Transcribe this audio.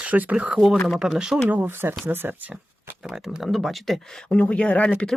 Щось приховано, напевно, що у нього в серці, на серці. Давайте ми глянемо. Ну, бачите, у нього є реальна підтримка.